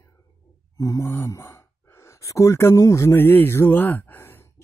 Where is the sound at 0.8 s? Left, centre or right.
Left.